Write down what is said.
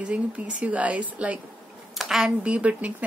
Amazing piece, you guys. Like, and Beatniks ने।